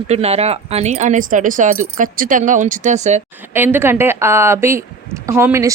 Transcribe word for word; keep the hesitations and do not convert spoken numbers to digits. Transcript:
ఉంటున్నారా అని అనేస్తాడు సాధు. ఖచ్చితంగా ఉంచుతా సార్, ఎందుకంటే ఆ అభి హోమ్ మినిస్టర్.